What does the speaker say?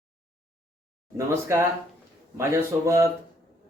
नमस्कार, माझ्यासोबत.